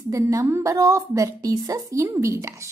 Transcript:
The number of vertices in V dash.